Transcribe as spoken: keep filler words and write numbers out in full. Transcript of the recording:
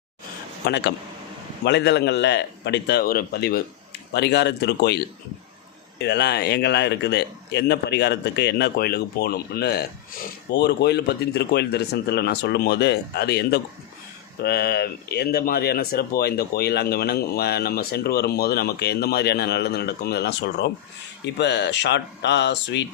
வணக்கம். வலைதளங்களில் படித்த ஒரு பதிவு, பரிகார திருக்கோயில் இதெல்லாம் எங்கெல்லாம் இருக்குது, என்ன பரிகாரத்துக்கு என்ன கோயிலுக்கு போகணும்னு ஒவ்வொரு கோயிலை பற்றியும் திருக்கோயில் தரிசனத்தில் நான் சொல்லும்போது அது எந்த எந்த மாதிரியான சிறப்பு வாய்ந்த கோயில், அங்கே வினங் நம்ம சென்று வரும்போது நமக்கு எந்த மாதிரியான நல்லது நடக்கும், இதெல்லாம் சொல்கிறோம். இப்போ ஷார்ட்டாக ஸ்வீட்டாக.